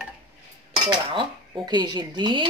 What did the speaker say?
بسرعة وكيجي لذيذ.